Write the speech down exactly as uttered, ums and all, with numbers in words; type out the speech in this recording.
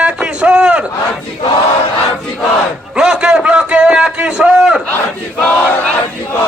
একই স্বর, ব্লকে ব্লকে একই স্বর।